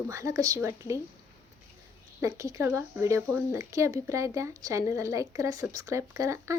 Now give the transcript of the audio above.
तुम्हाला कशी वाटली नक्की कळवा. व्हिडिओ पाहून नक्की अभिप्राय द्या. चॅनलला लाईक करा, सबस्क्राईब करा.